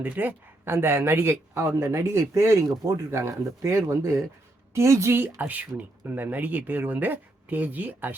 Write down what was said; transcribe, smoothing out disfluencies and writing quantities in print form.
வந்துட்டு அந்த நடிகை பேர் இங்கே போட்டிருக்காங்க. அந்த பேர் வந்து தேஜி அஸ்வினி. அந்த நடிகை பேர் வந்து தேஜி.